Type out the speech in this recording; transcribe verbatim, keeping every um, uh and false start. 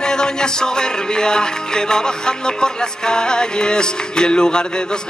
Doña Soberbia, que va bajando por las calles y en lugar de dos.